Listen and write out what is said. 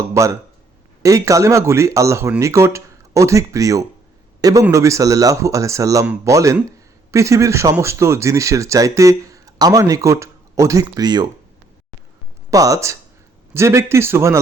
আকবার। এই কালেমাগুলি আল্লাহর নিকট অধিক প্রিয় এবং নবী সাল্লাল্লাহু আলাইহি সাল্লাম বলেন, পৃথিবীর সমস্ত জিনিসের চাইতে আমার নিকট অধিক প্রিয়। 5. যে ব্যক্তি সুবহান।